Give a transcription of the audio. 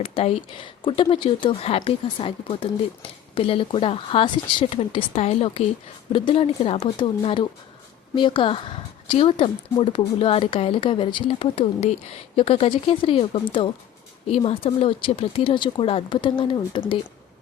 పడతాయి. కుటుంబ జీవితం హ్యాపీగా సాగిపోతుంది. పిల్లలు కూడా ఆశించినటువంటి స్థాయిలోకి వృద్ధిలోనికి రాబోతూ ఉన్నారు. మీ యొక్క జీవితం మూడు పువ్వులు ఆరు కాయలుగా విరజిల్లపోతూ ఉంది. ఈ యొక్క గజకేసరి యోగంతో ఈ మాసంలో వచ్చే ప్రతిరోజు కూడా అద్భుతంగానే ఉంటుంది.